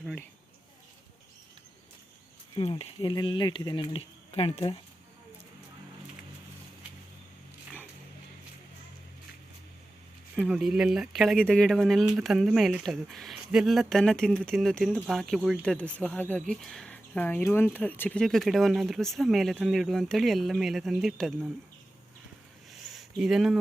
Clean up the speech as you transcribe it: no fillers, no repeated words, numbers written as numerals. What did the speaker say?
ನೋಡಿ ನೋಡಿ, ಇಲ್ಲೆಲ್ಲ ಇಟ್ಟಿದ್ದೇನೆ ನೋಡಿ, ಕಾಣ್ತಾ ನೋಡಿ. ಇಲ್ಲೆಲ್ಲ ಕೆಳಗಿದ್ದ ಗಿಡವನ್ನೆಲ್ಲ ತಂದು ಮೇಲಿಟ್ಟದ್ದು. ಇದೆಲ್ಲ ದನ ತಿಂದು ತಿಂದು ತಿಂದು ಬಾಕಿ ಉಳಿದದ್ದು. ಸೊ ಹಾಗಾಗಿ ಇರುವಂಥ ಚಿಕ್ಕ ಚಿಕ್ಕ ಗಿಡವನ್ನಾದರೂ ಸಹ ಮೇಲೆ ತಂದು ಇಡುವಂತೇಳಿ ಎಲ್ಲ ಮೇಲೆ ತಂದು ಇಟ್ಟದ್ದು ನಾನು ಇದನ್ನು.